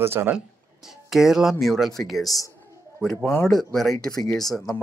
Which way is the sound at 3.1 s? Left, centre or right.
Left.